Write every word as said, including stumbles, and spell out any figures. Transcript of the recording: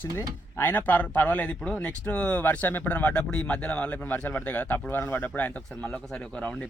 వచ్చింది. అయినా పర్- పర్వాలేదు. ఇప్పుడు నెక్స్ట్ వర్షం ఎప్పుడైనా పడ్డప్పుడు, ఈ మధ్యలో మళ్ళీ ఇప్పుడు వర్షాలు పడతాయి కదా, తప్పుడు వారాలు పడ్డప్పుడు ఆయన ఒకసారి మళ్ళీ ఒకసారి ఒక రౌండ్.